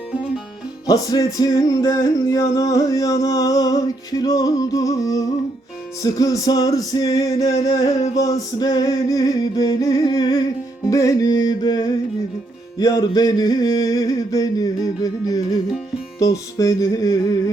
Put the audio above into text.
Hasretinden yana yana kül oldum. Sıkı sar sinene bas beni, beni, beni, beni. Yar beni, beni, beni, dost beni.